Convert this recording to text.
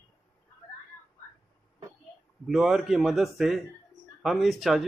Blower की मदद से हम इस चार्जिंग।